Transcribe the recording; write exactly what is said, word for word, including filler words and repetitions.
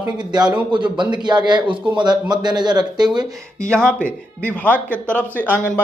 विद्यालयों को जो बंद किया गया है उसको मद्देनजर रखते हुए यहाँ पे विभाग के तरफ से आंगनबाड़ी।